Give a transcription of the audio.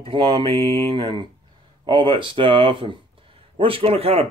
plumbing and all that stuff. And we're just going to kind of